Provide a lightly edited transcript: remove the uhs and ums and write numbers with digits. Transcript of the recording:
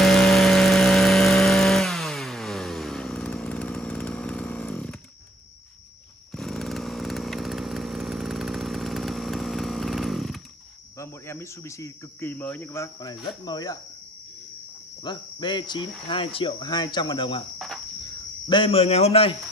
Vâng, một em Mitsubishi cực kỳ mới nha các bác, con này rất mới ạ. Vâng, B9 2.200.000 đồng ạ. B10 ngày hôm nay.